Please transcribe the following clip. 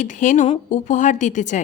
ধেনু উপহার দিতে চাই।